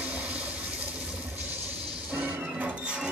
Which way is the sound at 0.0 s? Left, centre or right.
Right.